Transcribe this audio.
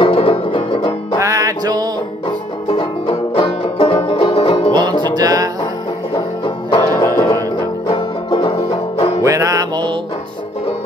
I don't want to die when I'm old.